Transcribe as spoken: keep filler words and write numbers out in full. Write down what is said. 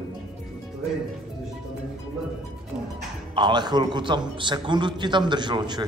To vím, protože to není podle mě. Ale chvilku tam, sekundu ti tam drželo, člověk.